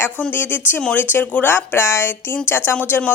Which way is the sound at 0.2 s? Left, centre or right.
Left.